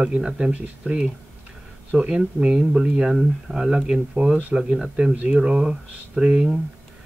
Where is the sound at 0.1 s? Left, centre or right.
Centre.